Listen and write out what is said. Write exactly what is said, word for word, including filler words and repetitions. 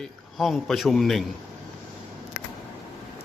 ห้องประชุมหนึ่ง